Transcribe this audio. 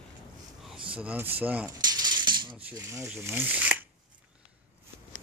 So that's that. That's your measurements.